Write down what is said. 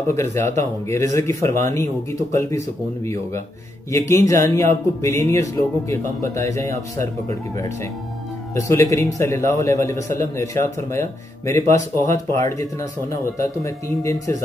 अगर ज़्यादा होंगे, रिज़्क़ की फरवानी होगी तो कल भी सुकून भी होगा। यकीन जानिए, आपको बिलियनियर्स लोगों के गम बताए जाएं, आप सर पकड़ के बैठ जाएं। रसूल करीम सल्लल्लाहु अलैहि वसल्लम ने इरशाद फरमाया, मेरे पास ओहद पहाड़ जितना सोना होता तो मैं 3 दिन से।